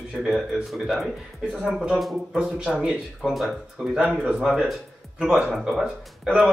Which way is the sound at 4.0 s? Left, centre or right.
Centre.